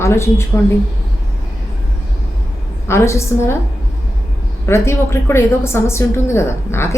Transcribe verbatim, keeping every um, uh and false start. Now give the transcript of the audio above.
ఆలోచించుకోండి. ఆలోచిస్తున్నారా? ప్రతి ఒక్కరికి కూడా ఏదో ఒక సమస్య ఉంటుంది కదా. నాకే.